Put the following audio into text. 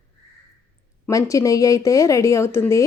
మంచి నెయ్యి అయితే రెడీ అవుతుంది.